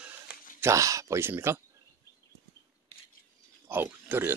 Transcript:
자, 보이십니까? 아우, 떨어졌.